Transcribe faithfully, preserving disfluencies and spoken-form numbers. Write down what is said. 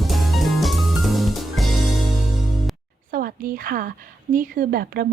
สวัสดีค่ะ นี่คือแบบประ